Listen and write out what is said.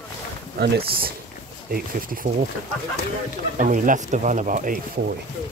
And it's 8:54, and we left the van about 8:40.